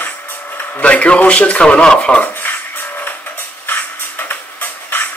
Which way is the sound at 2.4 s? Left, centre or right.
Left.